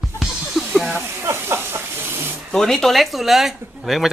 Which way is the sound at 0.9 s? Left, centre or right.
Right.